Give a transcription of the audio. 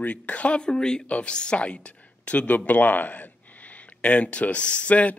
Recovery of sight to the blind, and to set